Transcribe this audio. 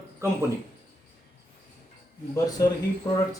Company. बरं sir, ही product.